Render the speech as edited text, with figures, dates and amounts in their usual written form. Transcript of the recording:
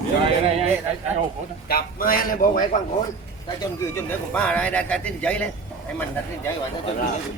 ไอ้โอ้โห กลับมาเลยบอกไว้กว้างโคนถ้าจนคือจนเดี๋ยวผมป้าได้ตัดสินใจเลยไอ้มันตัดสินใจว่าถ้าจนคือ